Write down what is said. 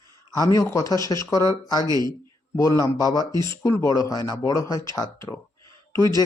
আমিও কথা শেষ করার আগেই বললাম, বাবা, স্কুল বড় হয় না, বড় হয় ছাত্র। তুই যে।